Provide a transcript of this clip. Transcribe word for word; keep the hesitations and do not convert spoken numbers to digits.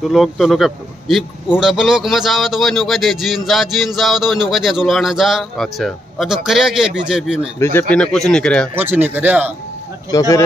तो लोग तो उनका उड़ा ब्लॉक में जाओ तो वो न्यू कह दे जीन जा, जीन जाओ तो न्यू कह दे जुलाना जा। अच्छा। और तो करया क्या बीजेपी ने? बीजेपी ने कुछ नहीं करया, कुछ नहीं करया। तो फिर।